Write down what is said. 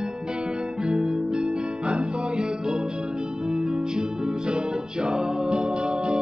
And for your boatman, choose old John.